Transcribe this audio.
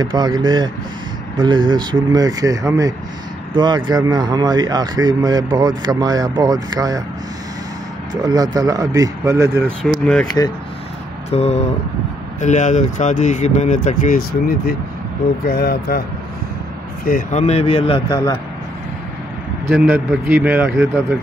पाक ले बल्ले रसूल में रखे। हमें दुआ करना, हमारी आखिरी उम्र है, बहुत कमाया बहुत खाया, तो अल्लाह ताला अभी वलद रसूल में रखे। तो इलियास कादरी की मैंने तकरीर सुनी थी, वो कह रहा था कि हमें भी अल्लाह ताला जन्नत बकी में रख देता तो।